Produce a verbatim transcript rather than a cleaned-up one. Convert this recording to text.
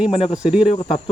మన యొక్క శరీరం యొక్క తత్వం.